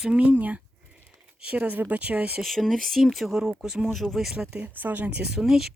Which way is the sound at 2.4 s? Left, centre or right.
Centre.